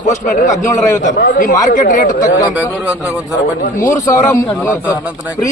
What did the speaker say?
Post matrix 1756. ಈ market rate ತಕ್ಕಂತ 3000.